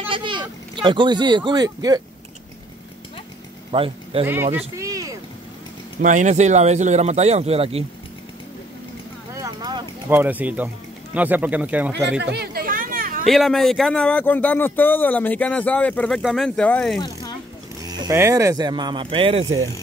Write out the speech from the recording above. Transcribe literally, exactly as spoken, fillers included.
Scooby, sí, Scooby. ¿Qué? Vaya, ese es el Mauricio. Imagínense si la vez si lo hubiera matado, ya no estuviera aquí. Pobrecito. No sé por qué no quieren los perritos. Y la mexicana va a contarnos todo. La mexicana sabe perfectamente, vaya. Espérese, mamá, espérese.